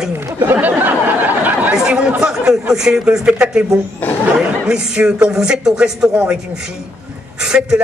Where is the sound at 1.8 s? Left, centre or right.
Centre.